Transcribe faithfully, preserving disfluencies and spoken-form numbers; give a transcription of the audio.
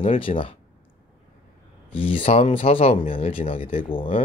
지나. 이, 삼, 사 사분면을 지나게 되고.